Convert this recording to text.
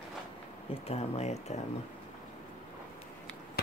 يتامى يتامى.